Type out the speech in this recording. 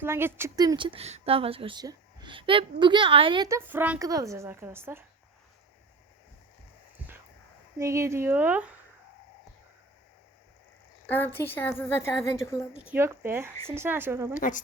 Geç çıktığım için daha fazla kaçıyor. Ve bugün ayrıyeten Frank'ı da alacağız arkadaşlar. Ne geliyor? Adam tüm şansını zaten az önce kullandık. Yok be. Şimdi sen aç bakalım. Aç.